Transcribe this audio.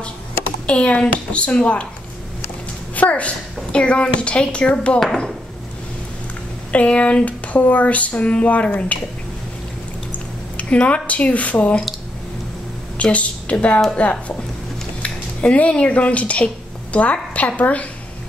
And some water. First, you're going to take your bowl and pour some water into it. Not too full, just about that full. And then you're going to take black pepper.